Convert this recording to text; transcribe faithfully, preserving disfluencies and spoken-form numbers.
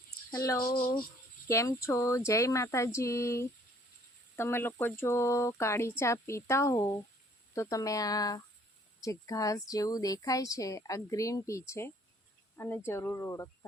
Hello, કેમ છો? જય માતાજી. તમે લોકો જો કાળી ચા પીતા હો તો તમે આ જે ઘાસ જેવું દેખાય છે, આ ગ્રીન ટી છે અને જરૂર ઓળખતા.